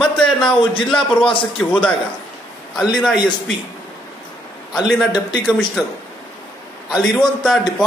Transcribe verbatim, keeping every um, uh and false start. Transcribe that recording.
ಮತ್ತು ನಾವು ಜಿಲ್ಲಾ ಪ್ರವಾಸಕ್ಕೆ ಹೋದಾಗ ಅಲ್ಲಿನ ಎಸ್ ಪಿ, ಅಲ್ಲಿನ ಡೆಪ್ಟಿ ಕಮಿಷನರು, ಅಲ್ಲಿರುವಂಥ ಡಿಪಾರ್ಟ್.